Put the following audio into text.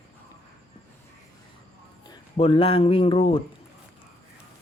บนล่างวิ่งรูด